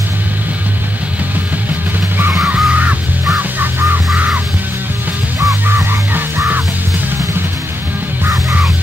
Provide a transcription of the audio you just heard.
(no speech)